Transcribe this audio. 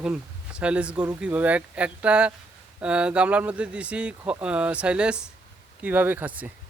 দেখুন সাইলেজ গরু কীভাবে একটা গামলার মধ্যে দিছি সাইলেজ কীভাবে খাচ্ছে।